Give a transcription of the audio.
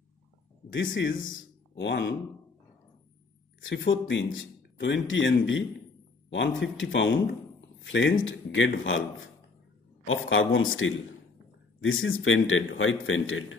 This is one 3/4 inch 20 NB 150 pound flanged gate valve of carbon steel. This is painted, white painted.